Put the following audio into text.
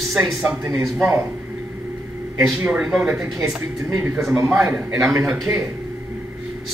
Say something is wrong. And she already know that they can't speak to me because I'm a minor and I'm in her care.